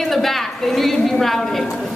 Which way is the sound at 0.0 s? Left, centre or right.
Centre.